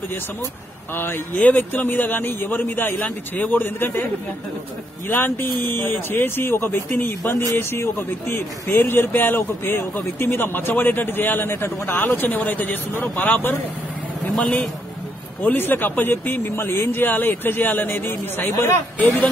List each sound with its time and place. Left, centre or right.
0.9 s speech: left
5.0 s speech: left
14.3 s a man's voice: centre
15.4 s speech: left
17.0 s speech: left